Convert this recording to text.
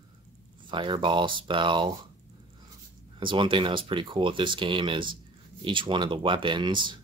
Fireball spell. That's one thing that was pretty cool with this game is each one of the weapons.